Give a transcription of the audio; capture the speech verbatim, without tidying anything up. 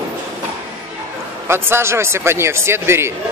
Подсаживайся под нее, все двери.